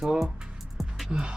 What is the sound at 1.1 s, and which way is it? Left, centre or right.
Music, right.